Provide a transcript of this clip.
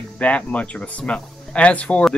That much of a smell. As for the